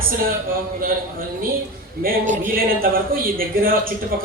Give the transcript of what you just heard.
ని మేము వీలైనంత వరకు ఈ దగ్గర చుట్టుపక్కల.